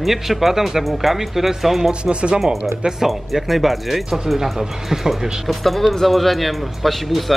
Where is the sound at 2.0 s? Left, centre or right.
Right.